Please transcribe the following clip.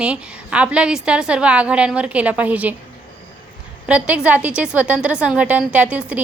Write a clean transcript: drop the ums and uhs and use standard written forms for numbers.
आपला विस्तार सर्व आघाड्यांवर केला पाहिजे. प्रत्येक जातीचे स्वतंत्र संघटन, त्यातील स्त्री.